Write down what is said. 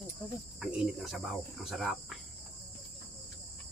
Ang init ng sabaw. Ang sarap.